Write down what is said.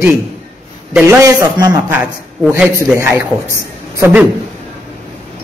Day, the lawyers of Mama Pat will head to the High Court for bail.